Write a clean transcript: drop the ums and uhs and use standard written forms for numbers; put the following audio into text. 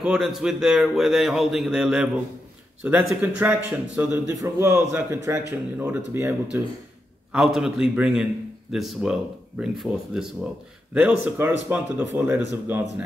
Accordance with where they're holding their level. So that's a contraction. So the different worlds are contraction in order to be able to ultimately bring in this world, bring forth this world. They also correspond to the four letters of God's name.